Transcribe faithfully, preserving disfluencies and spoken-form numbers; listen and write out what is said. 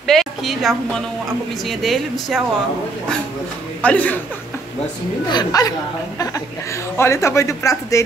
Bem, aqui já arrumando a comidinha dele, Michel, ó. Olha. Vai sumir não. Olha, olha o tamanho do prato dele.